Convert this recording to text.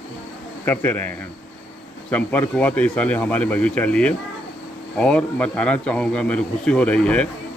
करते रहे हैं। संपर्क हुआ तो इस साल हमारे बगीचा लिए। और बताना चाहूँगा, मेरी खुशी हो रही है।